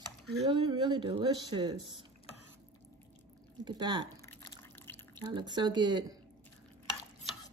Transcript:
Really, really delicious. Look at that. That looks so good.